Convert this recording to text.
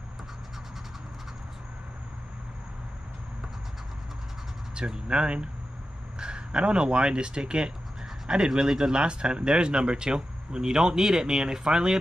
39. I don't know why this ticket. I did really good last time. There's number 2. When you don't need it, man, it finally